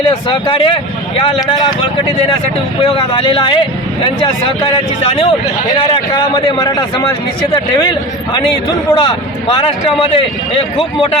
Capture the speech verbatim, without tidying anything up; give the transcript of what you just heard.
सहकार्य या लढ्याला बळकटी देण्यासाठी उपयोगात आलेलं आहे. त्यांच्या सहकार्याची जाणीव येणाऱ्या काळामध्ये मराठा समाज निश्चितच ठेवील आणि इथून पुढं महाराष्ट्रामध्ये एक खूप मोठा.